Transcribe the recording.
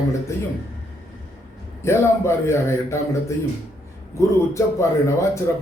இடத்தையும், ஏழாம் பார்வையாக எட்டாம் இடத்தையும், குரு உச்சப்பார்வை நவாச்சர.